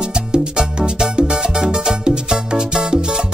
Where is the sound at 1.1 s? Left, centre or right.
Right.